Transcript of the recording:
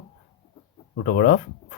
root over of.